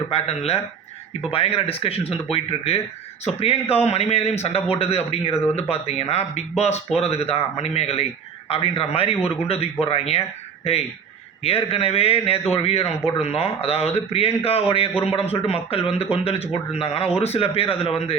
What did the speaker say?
பேட்டர்னில் இப்போ பயங்கர டிஸ்கஷன்ஸ் வந்து போயிட்டுருக்கு. ஸோ பிரியங்காவும் மணிமேகலையும் சண்டை போட்டது அப்படிங்கிறது வந்து பார்த்தீங்கன்னா பிக் பாஸ் போகிறதுக்கு தான் மணிமேகலை அப்படின்ற மாதிரி ஒரு குண்டை தூக்கி போடுறாங்க. டேய், ஏற்கனவே நேற்று ஒரு வீடியோ நம்ம போட்டிருந்தோம். அதாவது பிரியங்காவுடைய குறும்படம் சொல்லிட்டு மக்கள் வந்து கொந்தளிச்சு போட்டுருந்தாங்க. ஆனால் ஒரு சில பேர் அதில் வந்து